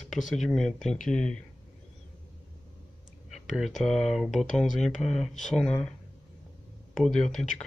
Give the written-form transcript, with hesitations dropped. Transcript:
Procedimento, tem que apertar o botãozinho para funcionar, poder autenticar.